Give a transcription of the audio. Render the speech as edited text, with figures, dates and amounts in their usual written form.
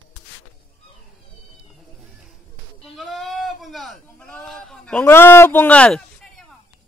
பொங்கலோ பொங்கல். பொங்கலோ பொங்கல்.